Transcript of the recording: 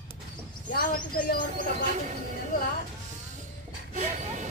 ಯಾವ.